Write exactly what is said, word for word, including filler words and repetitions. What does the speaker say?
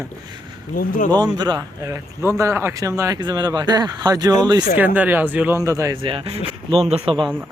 Londra. Londra. Evet. Londra akşamdan herkese merhaba. Hacıoğlu İskender yazıyor. Londra'dayız ya. Londra sabahında.